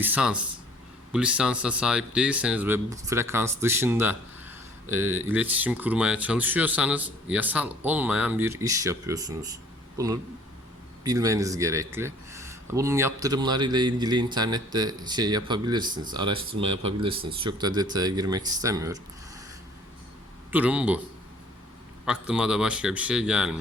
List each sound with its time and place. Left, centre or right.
0.0 s speech: centre
11.0 s speech: centre
20.5 s speech: centre
22.0 s speech: centre